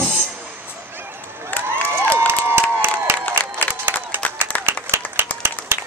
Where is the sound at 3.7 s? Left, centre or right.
Right.